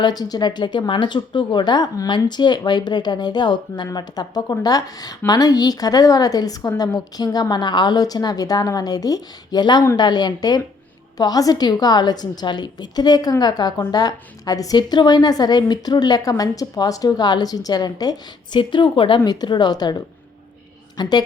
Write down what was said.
ఆలోచించినట్లయితే మన చుట్టూ కూడా మంచి వైబ్రేట్ అనేది అవుతుందన్నమాట. తప్పకుండా మనం ఈ కథ ద్వారా తెలుసుకుందాం. ముఖ్యంగా మన ఆలోచన విధానం అనేది ఎలా ఉండాలి అంటే పాజిటివ్గా ఆలోచించాలి, వ్యతిరేకంగా కాకుండా. అది శత్రువైనా సరే మిత్రుడు లెక్క మంచి పాజిటివ్గా ఆలోచించారంటే శత్రువు కూడా మిత్రుడు అవుతాడు. అంతే.